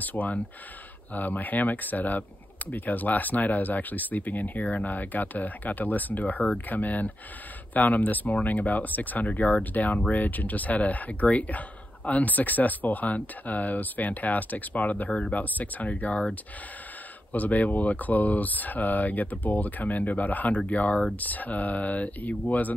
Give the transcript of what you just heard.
One, my hammock set up, because last night I was actually sleeping in here and I got to listen to a herd come in. Found them this morning about 600 yards down ridge and just had a great unsuccessful hunt. It was fantastic. Spotted the herd about 600 yards. Was able to close and get the bull to come into about 100 yards. He wasn't